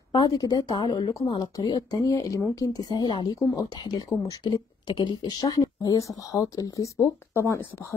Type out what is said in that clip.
بعد كده تعالوا أقول لكم على الطريقة التانية اللي ممكن تسهل عليكم أو تحل لكم مشكلة تكاليف الشحن، وهي صفحات الفيسبوك. طبعا الصفحات.